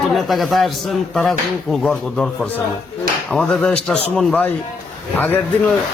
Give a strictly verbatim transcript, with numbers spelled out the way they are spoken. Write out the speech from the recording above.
নেতা কেতা আসছেন, তারা কোনো গড় দর করছেন না। আমাদের ব্যারিস্টার সুমন ভাই আগের দিন।